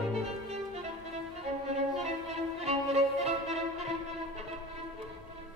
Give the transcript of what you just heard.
(no speech)